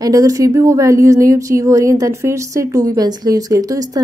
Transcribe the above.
And अगर फिर भी वो वैल्यूज़ नहीं अचीव हो रही हैं then फिर से 2B pencil का यूज़ करिए। तो इस तरह।